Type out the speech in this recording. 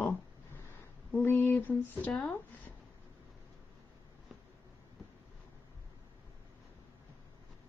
Leaves and stuff.